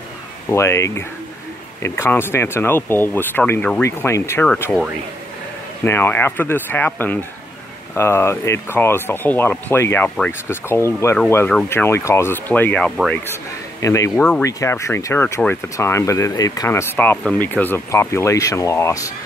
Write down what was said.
leg, and Constantinople was starting to reclaim territory. Now, after this happened, it caused a whole lot of plague outbreaks because cold, wetter weather generally causes plague outbreaks. And they were recapturing territory at the time, but it kind of stopped them because of population loss.